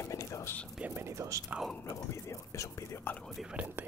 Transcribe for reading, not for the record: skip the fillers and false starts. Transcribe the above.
Bienvenidos, bienvenidos a un nuevo vídeo. Es un vídeo algo diferente.